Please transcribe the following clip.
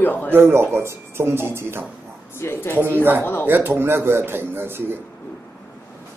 落去，推落個中指指頭，痛嘅，你一痛咧佢就停嘅，司機。